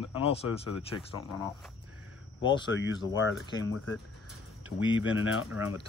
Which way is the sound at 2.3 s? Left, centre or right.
Left.